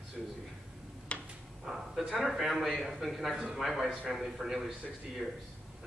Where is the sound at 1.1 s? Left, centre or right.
Left.